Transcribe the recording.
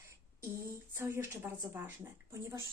I co jeszcze bardzo ważne, ponieważ